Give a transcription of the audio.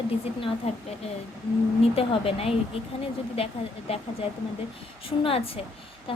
Digit নেওয়া থাকবে, নিতে হবে না। এখানে যদি দেখা যায় তোমাদের শূন্য আছে।